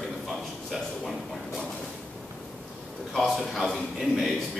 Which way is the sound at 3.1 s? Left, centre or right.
Centre.